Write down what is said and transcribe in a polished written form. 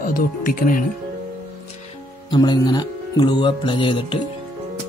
അത് ഒട്ടിക്കണേണ്. നമ്മളിങ്ങനെ glue apply ചെയ്തിട്ട്.